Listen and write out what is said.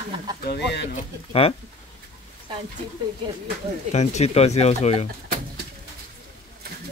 Todavía no. ¿Ah? Tanchito y que Tanchito así soy yo.